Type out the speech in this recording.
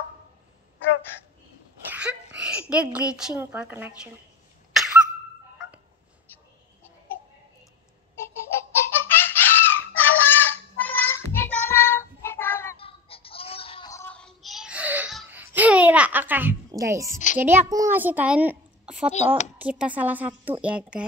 Dia glitching for connection. Oke guys, jadi aku mau ngasih tahu foto kita salah satu ya guys.